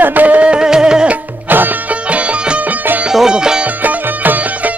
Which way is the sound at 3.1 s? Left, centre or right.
Centre.